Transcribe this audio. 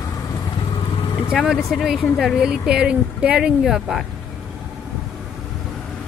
And some of the situations are really tearing you apart.